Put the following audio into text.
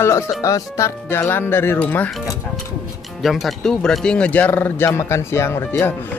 Kalau start jalan dari rumah jam 1. Jam 1 berarti ngejar jam makan siang berarti ya.